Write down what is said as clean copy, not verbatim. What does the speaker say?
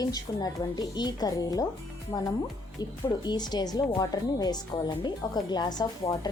మగ్గించుకున్నటువంటి ఈ కర్రీలో మనము ఇప్పుడు ఈ స్టేజ్లో వాటర్ని వేసుకోవాలండి. ఒక glass of water.